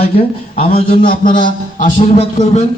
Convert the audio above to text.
আমার জন্য আপনারা আশীর্বাদ করবেন।